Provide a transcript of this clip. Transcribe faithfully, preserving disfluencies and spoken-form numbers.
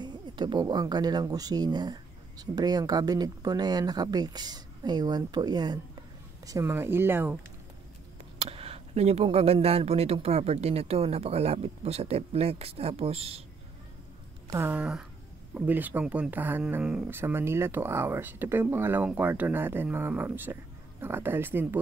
Ito po ang kanilang kusina. Siyempre, yung cabinet po na yan, nakapix. Maiwan po yan. Tapos yung mga ilaw. Alam niyo po ang kagandahan po nitong property na to. Napakalapit po sa TPLEX. Tapos, ah, uh, mabilis pang puntahan ng, sa Manila, two hours. Ito po yung pangalawang kwarto natin, mga ma'am sir. Naka-tiles din po.